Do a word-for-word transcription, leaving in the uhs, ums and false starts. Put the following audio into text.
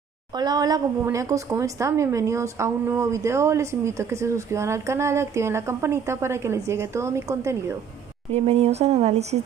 Hola, hola compumaníacos, ¿cómo están? Bienvenidos a un nuevo video. Les invito a que se suscriban al canal y activen la campanita para que les llegue todo mi contenido. Bienvenidos al análisis.